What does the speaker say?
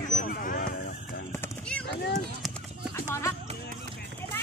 เดินตัวอะไรหรอกแตง